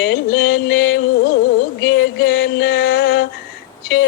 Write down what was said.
ఎల్లనే ఊగెగన.